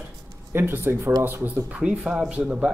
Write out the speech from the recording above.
Interesting for us was the prefabs in the back.